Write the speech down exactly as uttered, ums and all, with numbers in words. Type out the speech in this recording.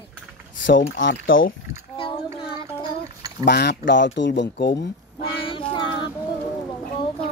សូមអត់ទោសបាបដល់ទូលបង្គំ បាបដល់ទូលបង្គំ។